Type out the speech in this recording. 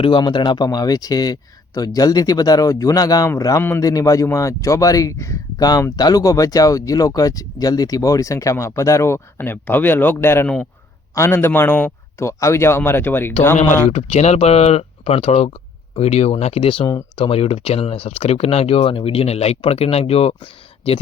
આમંત્રણ આપવામાં આવે છે. તો જલ્દીથી પધારો. જૂના ગામ રામ મંદિરની બાજુમાં ચોબારી ગામ, તાલુકો ભચાઉ, જિલ્લો કચ્છ. જલ્દીથી બહોળી સંખ્યામાં પધારો અને ભવ્ય લોક ડાયરાનો આનંદ માણો. તો આવી જાઓ અમારા ચોબારી તો અમે અમારી યુટ્યુબ ચેનલ પર પણ થોડોક વિડીયો નાખી દઈશું, તો અમારી યુટ્યુબ ચેનલને સબસ્ક્રાઈબ કરી નાખજો અને વિડીયોને લાઇક પણ કરી નાખજો, જેથી.